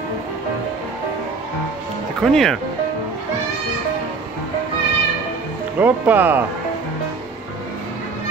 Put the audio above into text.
Tylko nie. Opa!